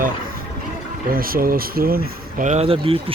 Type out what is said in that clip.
Konsolosluğun bayağı da büyük bir.